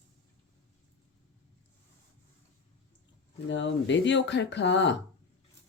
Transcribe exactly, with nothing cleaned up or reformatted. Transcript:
그 다음 메디오칼카.